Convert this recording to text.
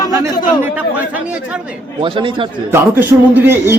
পয়সা নিয়ে ছাড়বে, পয়সা নিয়ে ছাড়ছে। তারকেশ্বর মন্দিরে এই